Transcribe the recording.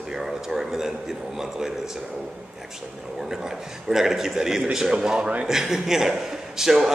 Be our auditorium. And then, a month later they said, oh, actually, no, we're not. We're not going to keep that either. So the wall, right? Yeah. So.